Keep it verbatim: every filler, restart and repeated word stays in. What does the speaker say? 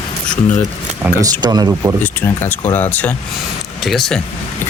সুন্দর। মানে স্টোনের উপর। স্টোনের কাজ করা আছে, ঠিক আছে।